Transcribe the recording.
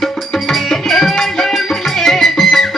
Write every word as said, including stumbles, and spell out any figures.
லே லே லே லே.